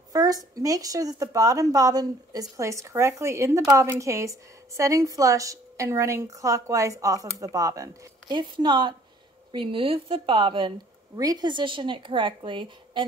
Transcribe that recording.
First, make sure that the bottom bobbin is placed correctly in the bobbin case, setting flush and running clockwise off of the bobbin. If not, remove the bobbin, reposition it correctly, and